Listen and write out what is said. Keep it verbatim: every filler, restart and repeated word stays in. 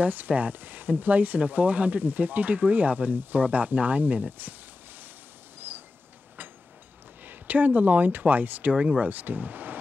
Fat and place in a four hundred fifty degree oven for about nine minutes. Turn the loin twice during roasting.